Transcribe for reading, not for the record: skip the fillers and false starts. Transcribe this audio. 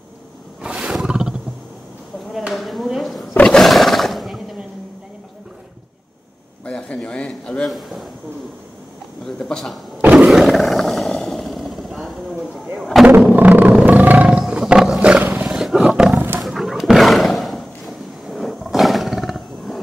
Pues ahora de los lémures, este año también, el año pasado empezaron este año. Vaya genio, ¿eh, Albert? No se te pasa. Está haciendo un buen chequeo.